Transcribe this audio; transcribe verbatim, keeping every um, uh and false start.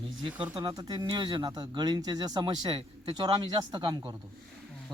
मी जे करतो ना, आता ते नियोजन, आता गळींचे ज्या समस्या आहे त्याच्यावर आम्ही जास्त काम करतो.